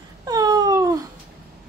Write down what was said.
Oh.